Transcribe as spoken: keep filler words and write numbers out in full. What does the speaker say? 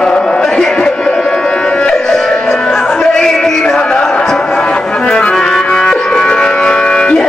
नहीं, नहीं दीनानाथ, यह।